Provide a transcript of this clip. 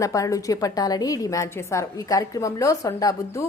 పనులు చేపట్టాలని డిమాండ్ చేశారు. ఈ కార్యక్రమంలో సొండా బుద్దు,